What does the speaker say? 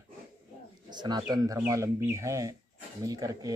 सनातन धर्मावलंबी हैं, मिल करके।